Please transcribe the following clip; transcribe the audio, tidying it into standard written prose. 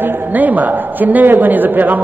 نه یم چې نوی ګونې زه پیغمبر.